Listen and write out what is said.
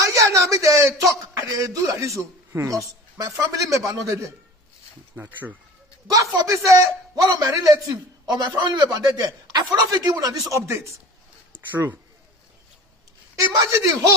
Here now me dey talk, I dey do like this o, because my family member no dey there. Na true. God forbid say one of my relative or my family member dey there, I for no fit give una this update. True. Imagine the whole.